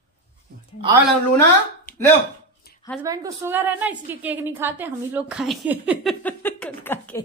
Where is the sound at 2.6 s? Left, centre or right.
Left.